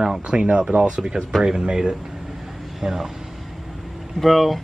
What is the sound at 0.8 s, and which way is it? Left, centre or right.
Speech, right.